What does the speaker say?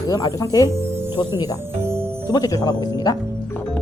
지금 아주 상태 좋습니다. 두 번째 줄 담아보겠습니다.